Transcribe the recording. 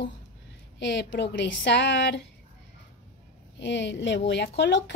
progresar. Le voy a colocar.